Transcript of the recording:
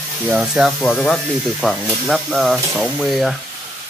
Thì xe phù hợp cho bác đi từ khoảng 1m60.